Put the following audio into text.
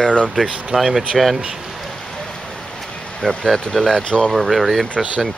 Of this climate change. Fair play to the lads over, very interesting.